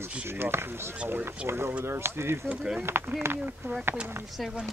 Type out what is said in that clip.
Structures. I'll wait for you over there, Steve. Bill, did I hear you correctly when you say when